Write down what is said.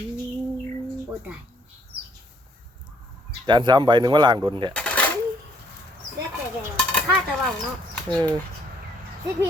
โอ้ตาย จานสามใบหนึ่งว่าล้างดนแท้ ได้แต่ข้าจะเบาเนาะ เออ สิพี่